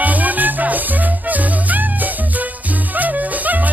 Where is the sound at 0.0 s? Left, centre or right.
Right.